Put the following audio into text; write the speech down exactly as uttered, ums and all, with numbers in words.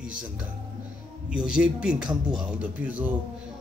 医生看。有些病看不好的，比如说。